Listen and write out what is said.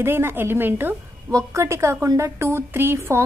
ఏదైనా ఎలిమెంట్ ఒక్కటి కాకుండా 2-3 ఫార్మ్స్.